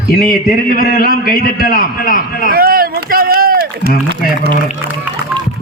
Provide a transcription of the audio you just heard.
இணைய தெரிந்தவர்களெல்லாம் கைதட்டலாம். முக்காய் அப்புறம் வரும்.